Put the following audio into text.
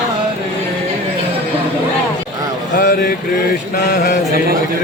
Hare Krishna Hare.